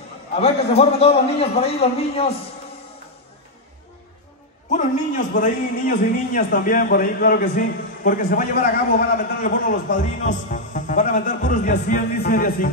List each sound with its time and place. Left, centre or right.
0.4 s a man's voice: centre
4.6 s a man's voice: left